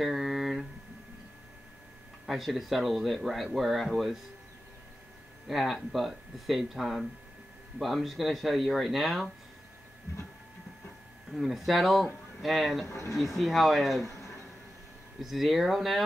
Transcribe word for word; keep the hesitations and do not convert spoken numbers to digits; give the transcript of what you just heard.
Turn. I should have settled it right where I was at, but at the same time. But I'm just gonna show you right now. I'm gonna settle, and you see how I have zero now?